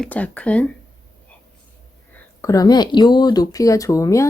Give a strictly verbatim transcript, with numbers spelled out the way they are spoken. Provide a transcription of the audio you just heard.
살짝 큰. 그러면 요 높이가 좋으면.